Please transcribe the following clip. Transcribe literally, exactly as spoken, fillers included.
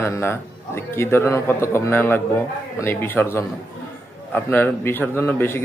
না যে কী ধরনের পদক্ষেপ নেওয়া লাগবো মানে ভিসার জন্য। আপনার ভিসার জন্য বেশি।